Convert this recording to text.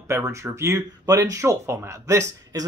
Beverage review, but in short format. This is